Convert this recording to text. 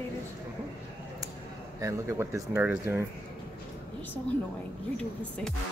And look at what this nerd is doing. You're so annoying. You're doing the same.